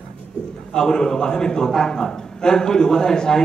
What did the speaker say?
เอาบริบทองค์กรให้เป็นตัวตั้งก่อน แล้วค่อยดูว่าถ้าจะใช้